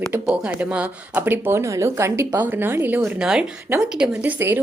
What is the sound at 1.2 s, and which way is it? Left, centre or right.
Speech, right.